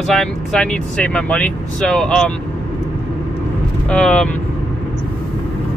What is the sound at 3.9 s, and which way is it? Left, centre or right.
Speech, centre.